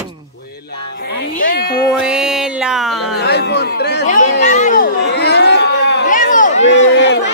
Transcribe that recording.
Juela. iPhone 13.